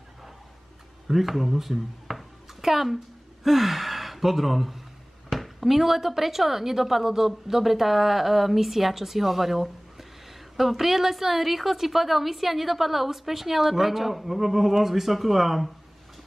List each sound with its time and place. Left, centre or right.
1.0 s a woman's voice: centre